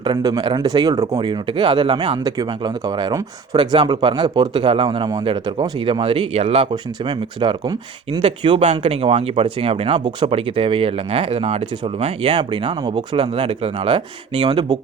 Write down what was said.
ரெண்டு செய்யுள் இருக்கும் ஒரு யூனிட்டுக்கு. அது எல்லாமே அந்த கியூ பேங்க்கில் வந்து கவர் ஆயிரும். ஃபார் எக்ஸாம்பிள் பாருங்கள், அது பொறுத்துக்கெல்லாம் வந்து நம்ம வந்து எடுத்திருக்கோம். ஸோ இதை மாதிரி எல்லா கொஷின்ஸுமே மிக்ஸ்டாக இருக்கும். இந்த கியூ பேங்க்கை நீங்கள் வாங்கி படிச்சீங்க அப்படின்னா புக்ஸை படிக்க தேவையே இல்லைங்க. இதை நான் அடித்து சொல்லுவேன். ஏன் அப்படின்னா நம்ம புக்ஸில் இருந்து தான் எடுக்கிறதுனால நீங்கள் வந்து புக்